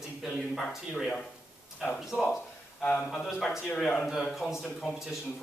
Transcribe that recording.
Billion bacteria, which is a lot. And those bacteria are under constant competition.